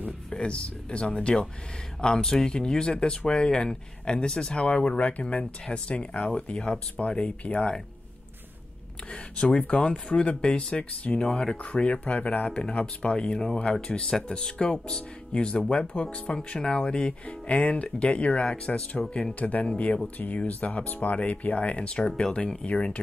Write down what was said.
Is on the deal. So you can use it this way, and this is how I would recommend testing out the HubSpot API. So we've gone through the basics. You know how to create a private app in HubSpot. You know how to set the scopes, use the webhooks functionality, and get your access token to then be able to use the HubSpot API and start building your